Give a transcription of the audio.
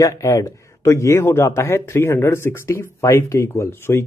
Add, तो ये हो जाता है 365 के इक्वल। सो।